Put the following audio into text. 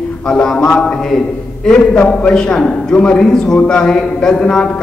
अलामात है। If the patient, जो मरीज होता है, डज not.